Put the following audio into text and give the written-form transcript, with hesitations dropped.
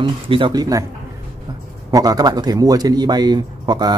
Video clip này. Hoặc là các bạn có thể mua trên eBay hoặc là.